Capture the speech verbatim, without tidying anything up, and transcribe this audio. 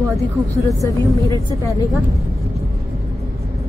बहुत ही खूबसूरत सा व्यू मेरठ से पहले का।